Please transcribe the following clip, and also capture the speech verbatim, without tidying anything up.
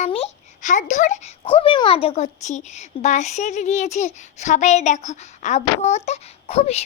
আমি হাত ধরে খুবই মজা করছি। বাসের দিয়েছে সবাই। দেখো, আবহাওয়াটা খুবই।